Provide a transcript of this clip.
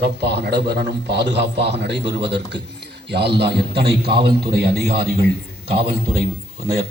சிறப்பாக நடைபெறணும், பாதுகாப்பாக நடைபெறுவதற்கு யா அல்லாஹ் எத்தனை காவல்துறை அதிகாரிகள், காவல்துறை.